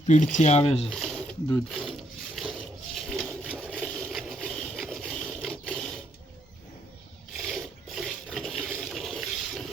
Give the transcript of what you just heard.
સ્પીડથી આવે છે દૂધ.